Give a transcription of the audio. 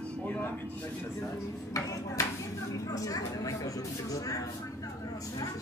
Jedna mi dzisiaj przestać. Ale Majka już od tygodnia.